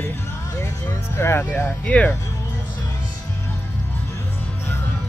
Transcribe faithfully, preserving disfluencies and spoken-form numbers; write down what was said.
It is crowded out here.